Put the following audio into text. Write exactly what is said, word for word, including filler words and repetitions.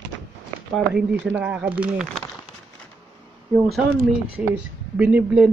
Para hindi siya nakakabingi. Yung sound mix is biniblend.